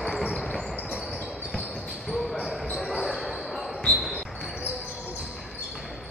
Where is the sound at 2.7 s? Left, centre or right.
Centre.